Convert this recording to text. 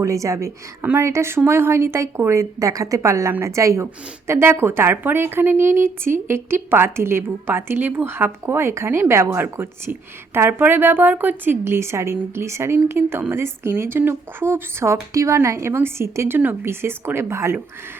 গলে যাবে। আমার এটা সময় হয়নি তাই করে দেখাতে পারলাম না, যাই হোক। তা দেখো, তারপরে এখানে নিয়ে নিচ্ছি একটি পাতিলেবু। পাতিলেবু হাফ কোয়া এখানে ব্যবহার করছি। তারপরে ব্যবহার করছি গ্লিসারিন। গ্লিসারিন কিন্তু আমাদের স্কিনের জন্য খুব সফটি বানায় এবং শীতের জন্য বিশেষ করে ভালো।